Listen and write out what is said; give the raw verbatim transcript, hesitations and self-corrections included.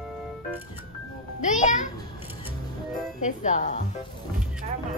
누이야? 됐어.